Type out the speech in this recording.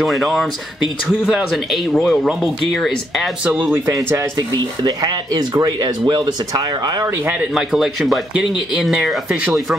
Jointed arms. The 2008 Royal Rumble gear is absolutely fantastic. The hat is great as well. This attire, I already had it in my collection, but getting it in there officially from